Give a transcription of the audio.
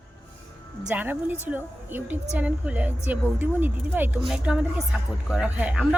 যারা বলেছিল YouTube channel খুলে যে বৌদিমণি দিদিভাই তোমরা একটু আমাদেরকে সাপোর্ট করো, হ্যাঁ আমরা।